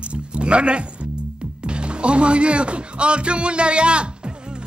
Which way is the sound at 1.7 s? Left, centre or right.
Right.